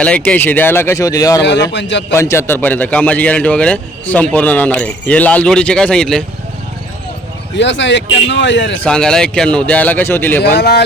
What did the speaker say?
याला 81, द्यायला कसे होतील व्यवहारामध्ये? 75. 75 पर्यंत. कामाची गॅरंटी वगैरे संपूर्ण राहणार आहे. हे लाल जोडीचे काय सांगितले? यस, 91,000. सांगायला 91, द्यायला कसे होतील हे पण? द्यायला.